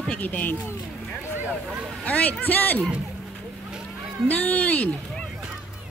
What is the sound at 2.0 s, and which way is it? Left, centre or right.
Speech, left.